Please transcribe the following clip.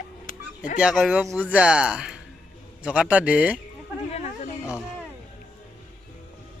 এতিয়া কৰিব পূজা। জকাটা দে। অঁ।